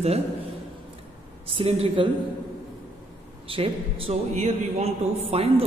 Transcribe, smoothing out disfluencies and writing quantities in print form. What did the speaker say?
The cylindrical shape. So here we want to find the